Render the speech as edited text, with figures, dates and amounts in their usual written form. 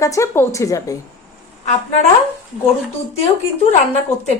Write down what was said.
কাছে পৌঁছে যাবে। আপনারা গরুর দুধ দিয়েও কিন্তু রান্না করতে।